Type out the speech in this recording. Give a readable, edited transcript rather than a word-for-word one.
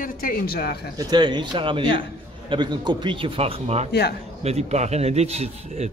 Ter inzage. Ter inzage, maar die heb ik een kopietje van gemaakt. Ja. Met die pagina. En dit is het.